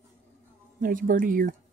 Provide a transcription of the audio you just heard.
There's a birdie here.